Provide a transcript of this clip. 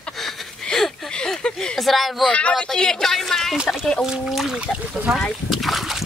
ស្រែវ ជាចុយម៉ែ ទឹកគេអូយទឹកនេះទៅហើយ។